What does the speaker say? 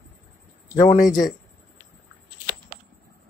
যেমন এই যে।